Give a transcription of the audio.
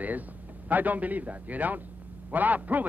Is. I don't believe that. You don't? Well, I'll prove it.